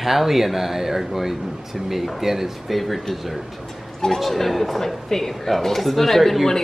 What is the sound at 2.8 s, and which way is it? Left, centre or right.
Speech, centre.